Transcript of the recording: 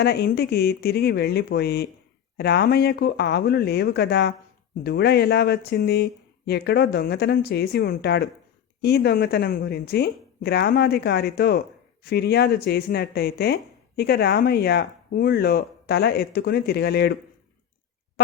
తన ఇంటికి తిరిగి వెళ్ళిపోయి, రామయ్యకు ఆవులు లేవు కదా, దూడ ఎలా వచ్చింది? ఎక్కడో దొంగతనం చేసి ఉంటాడు. ఈ దొంగతనం గురించి గ్రామాధికారితో ఫిర్యాదు చేసినట్టయితే ఇక రామయ్య ఊళ్ళో తల ఎత్తుకుని తిరగలేడు.